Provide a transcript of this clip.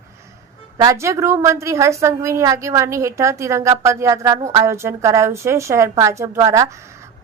રાજ્ય ગૃહમંત્રી હર્ષ સંઘવીની આગેવાની હેઠળ તિરંગા પદયાત્રાનું આયોજન કરાયું છે. શહેર ભાજપ દ્વારા.